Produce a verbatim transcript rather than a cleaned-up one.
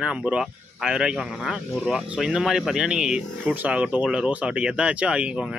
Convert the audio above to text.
ஐம்பது ரூபா, ஆயிரம் ரூபாய்க்கு வாங்கினா நூறுரூவா. ஸோ இந்த மாதிரி பார்த்தீங்கன்னா நீங்கள் ஃப்ரூட்ஸ் ஆகட்டும் இல்லை ரோஸ் ஆகட்டும் எதாச்சும் வாங்கிக்கோங்க.